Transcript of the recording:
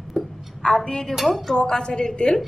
আর দিয়ে দেব টক আচারের তেল।